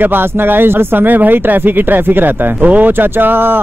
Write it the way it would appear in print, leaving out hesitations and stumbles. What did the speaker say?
के पास ना गाइस हर समय भाई ट्रैफिक ही ट्रैफिक रहता है। ओ चाचा।